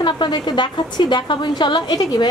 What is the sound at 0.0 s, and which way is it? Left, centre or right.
A woman's voice, left.